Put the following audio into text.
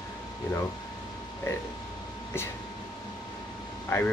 You know, I